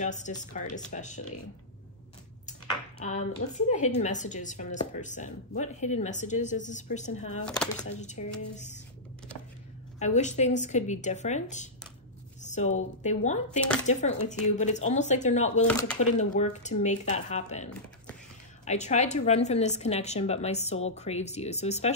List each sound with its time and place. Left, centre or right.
0.0 s a woman's voice: left
3.1 s a woman's voice: left
7.4 s speech: centre
7.9 s a woman's voice: left
9.9 s a woman's voice: left
18.7 s a woman's voice: left